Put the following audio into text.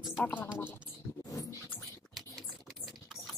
तो करना।